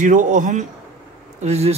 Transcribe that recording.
0 ohm resistance.